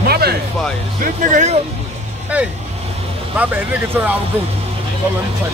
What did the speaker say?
My bad. Fire. This nigga here. Hey, my bad. Nigga told I was Gucci. Hold on, let me tell you.